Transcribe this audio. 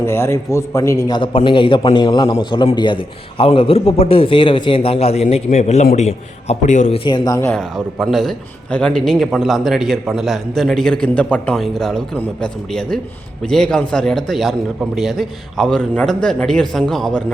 யாரையும் ஃபோர்ஸ் பண்ணி நீங்கள் அதை பண்ணுங்கள் இதை பண்ணுங்கலாம் நம்ம சொல்ல முடியாது. அவங்க விருப்பப்பட்டு செய்கிற விஷயம் தாங்க அது என்றைக்குமே வெல்ல முடியும். அப்படி ஒரு விஷயந்தாங்க அவர் பண்ணது. அதுக்காண்டி நீங்கள் பண்ணலை, அந்த நடிகர் பண்ணலை, இந்த நடிகருக்கு இந்த பட்டம்ங்கிற அளவுக்கு நம்ம பேச முடியாது. விஜயகாந்த் சார் இடத்த யாரும் நிரப்ப முடியாது. அவர் நடந்த நடிகர் சங்கம் அவர்.